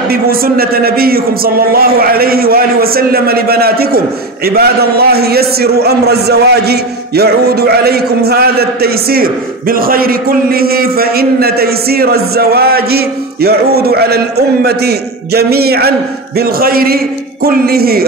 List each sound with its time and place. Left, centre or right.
0.1 s a man's voice: right